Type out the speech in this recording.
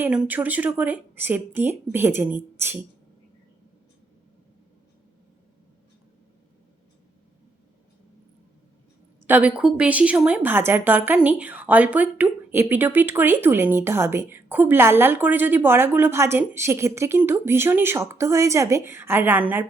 এরম ছোটো ছোটো করে শেপ দিয়ে ভেজে নিচ্ছি। তবে খুব বেশি সময় ভাজার দরকার নেই, অল্প একটু এপিটোপিট করেই তুলে নিতে হবে। খুব লাল লাল করে যদি বড়াগুলো ভাজেন সেক্ষেত্রে কিন্তু ভীষণই শক্ত হয়ে যাবে আর রান্নার।